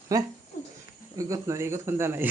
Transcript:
হ্যাঁ, এগত না, এগত খুন্দা নাই।